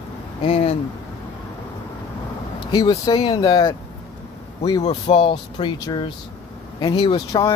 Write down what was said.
And he was saying that we were false preachers, and he was trying